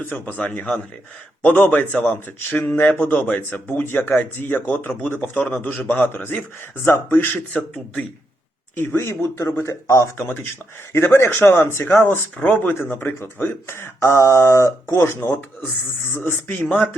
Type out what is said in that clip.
В базальні ганглії. Подобається вам це чи не подобається, будь-яка дія, котра буде повторена дуже багато разів, запишеться туди. І ви її будете робити автоматично. І тепер, якщо вам цікаво, спробуйте, наприклад, ви кожну от спіймати.